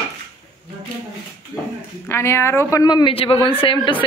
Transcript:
आणि आरो पण मम्मीची बघून सेम टू.